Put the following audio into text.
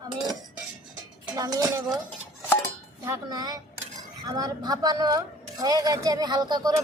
আমি নামিয়ে নেব ঢাকনায়। আমার ভাপানো হয়ে গেছে, আমি হালকা করে।